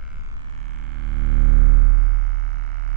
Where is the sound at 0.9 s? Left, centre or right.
Right.